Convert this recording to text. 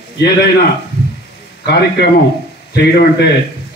ఏదైనా కార్యక్రమం చేయడం అంటే.